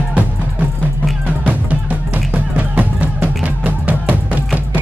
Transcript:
(no speech)